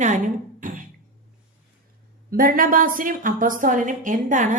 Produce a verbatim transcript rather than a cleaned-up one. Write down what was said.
യോഹന്നാനും ബർണബാസിനും അപ്പസ്തോലനും എന്താണ്?